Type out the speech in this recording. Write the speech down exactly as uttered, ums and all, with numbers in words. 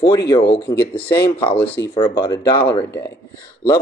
forty-year-old can get the same policy for about a dollar a day.